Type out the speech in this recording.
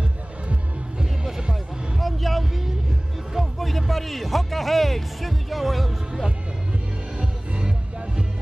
I proszę Państwa, Andianville i Cowboy de Paris, hoka hej, się widziało już.